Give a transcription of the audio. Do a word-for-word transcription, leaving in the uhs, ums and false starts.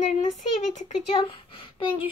Nasıl eve tıkacağım? Bence.